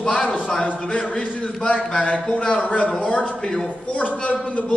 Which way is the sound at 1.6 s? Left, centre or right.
Centre.